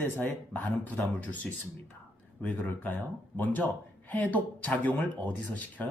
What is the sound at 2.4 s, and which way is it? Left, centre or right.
Speech, left.